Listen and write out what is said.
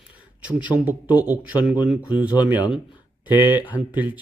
충청북도 옥천군 군서면 대한필지.